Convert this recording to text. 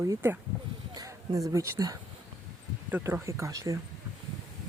Повітря незвичне, то трохи кашляю.